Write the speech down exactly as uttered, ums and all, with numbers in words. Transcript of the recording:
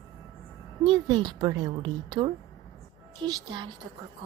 Një dhelpër e uritur kish dalë të kërkonte.